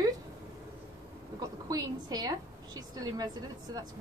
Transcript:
We've got the Queen's here. She's still in residence, so that's